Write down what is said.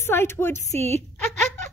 Sight would see.